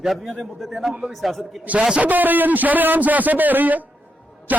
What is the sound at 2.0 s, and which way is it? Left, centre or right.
A man's voice, right.